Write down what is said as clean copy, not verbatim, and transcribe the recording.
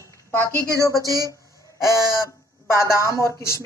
बाकी के जो बचे बादाम और किशमिश।